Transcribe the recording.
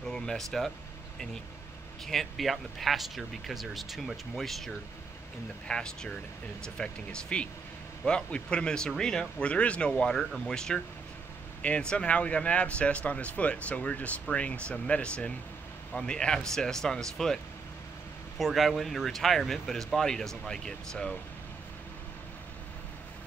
A little messed up, and he can't be out in the pasture because there's too much moisture in the pasture and it's affecting his feet. Well, we put him in this arena where there is no water or moisture, and somehow he got an abscess on his foot. So we're just spraying some medicine on the abscess on his foot. Poor guy went into retirement, but his body doesn't like it, so.